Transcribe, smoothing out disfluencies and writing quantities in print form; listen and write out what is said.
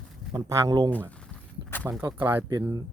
มันพังลงอ่ะ มันก็กลายเป็น